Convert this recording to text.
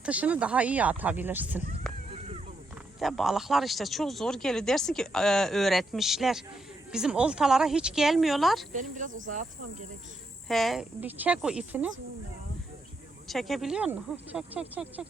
Atışını daha iyi atabilirsin. De balıklar işte çok zor geliyor. Dersin ki öğretmişler. Bizim oltalara hiç gelmiyorlar. Benim biraz uzağa atmam gerek. He, bir çek o ipini. Sonra. Çekebiliyor musun? Çek çek çek çek.